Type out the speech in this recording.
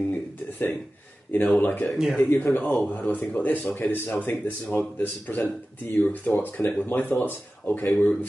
thing. You know, like you're kind of go, oh, how do I think about this? Okay, this is how I think. This is how this is present. Do your thoughts connect with my thoughts? Okay, we've